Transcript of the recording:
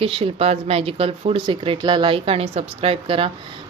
Shilpa's magical food सिक्रेटला like आणि subscribe करा.